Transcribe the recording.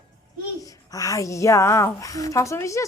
2. 아, 2야. 다솜이 진짜.